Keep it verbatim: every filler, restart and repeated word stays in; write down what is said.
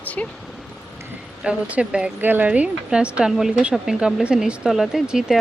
এটা হচ্ছে bag gallery, plus Mallika shopping কমপ্লেক্সের নিচতলাতে, জিতে।